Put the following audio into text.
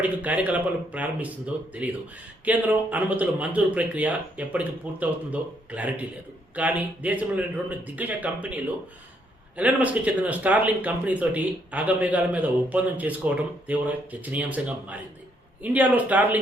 ఎప్పటికి కార్యకలాపాలు ప్రారంభిస్తుందో తెలియదు. కేంద్రం అనుమతుల మంజూరు ప్రక్రియ ఎప్పటికి పూర్తవుతుందో క్లారిటీ లేదు. కానీ దేశంలోని రెండు దిగ్గజ కంపెనీలు ఎలన్ మస్క్ చెందిన స్టార్లింక్ కంపెనీతోటి ఆగమేఘాల మీద ఒప్పందం చేసుకోవడం తీవ్ర చర్చనీయాంశంగా మారింది. ఇండియాలో స్టార్లింక్